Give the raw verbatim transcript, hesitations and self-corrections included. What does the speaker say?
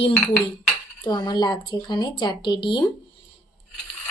ডিম পুরি। তো আমার লাগছে এখানে চারটে ডিম।